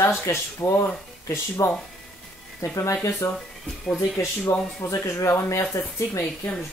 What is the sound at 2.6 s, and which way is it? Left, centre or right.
Speech, left.